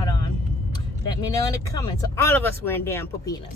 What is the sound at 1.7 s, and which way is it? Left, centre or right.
Speech, centre.